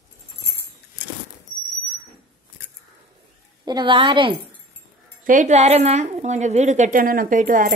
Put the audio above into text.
சரி, நான் வாரேன், போயிட்டு வாரேம்மா. கொஞ்சம் வீடு கட்டணும், நான் போயிட்டு வாரேன்.